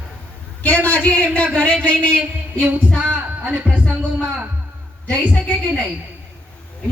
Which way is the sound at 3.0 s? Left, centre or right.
Right.